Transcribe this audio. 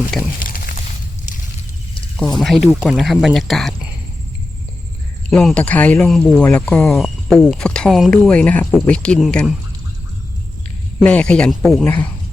กัน ก็มาให้ดูก่อนนะคะบรรยากาศ ล่องตะไคร้ล่องบัวแล้วก็ปลูกฟักทองด้วยนะคะ ปลูกไว้กินกัน แม่ขยันปลูกนะคะ